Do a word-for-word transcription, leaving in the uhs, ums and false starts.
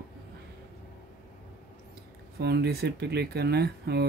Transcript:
Phone reset पे click करना है और।